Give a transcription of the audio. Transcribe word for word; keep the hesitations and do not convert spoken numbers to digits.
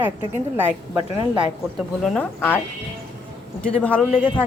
একটা কিন্তু লাইক বাটনে লাইক করতে ভুলো না। আর যদি ভালো লেগে থাকে।